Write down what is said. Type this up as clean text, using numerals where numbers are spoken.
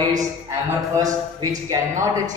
Amorphous, which cannot.